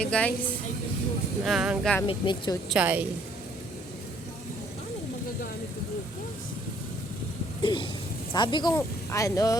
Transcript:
Guys, na ang gamit ni Chuchay. Paano ko magagamit ito bukas? Sabi ko, ano,